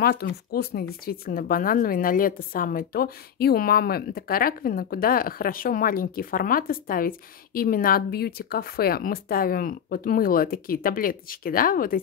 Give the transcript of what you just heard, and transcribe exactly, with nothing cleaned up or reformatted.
Он вкусный, действительно банановый, на лето самое то. И у мамы такая раковина, куда хорошо маленькие форматы ставить. Именно от Beauty Cafe мы ставим вот мыло, такие таблеточки, да, вот эти.